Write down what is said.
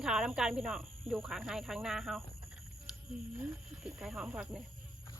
ข้าวนำกันพี่น้อง อยู่ข้างไฮ่ข้างนาเฮา ปิ้งไก่หอมคักเนี่ย